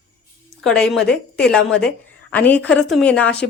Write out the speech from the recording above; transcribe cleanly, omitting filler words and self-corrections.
कढईमध्ये तेलामध्ये. आणि खरंच तुम्ही ना अशी.